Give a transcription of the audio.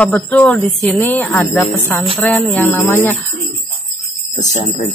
Betul di sini ada pesantren yang namanya Pesantren.